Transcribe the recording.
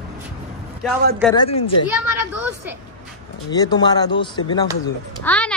क्या बात कर रहा है तू इनसे? ये हमारा दोस्त है। ये तुम्हारा दोस्त है बिना फजूल। हाँ।